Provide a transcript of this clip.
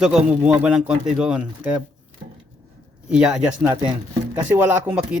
Gusto ko bumaba ng konti doon. Kaya i-adjust natin. Kasi wala akong makita.